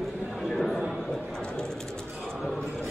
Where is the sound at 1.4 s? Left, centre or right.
Centre.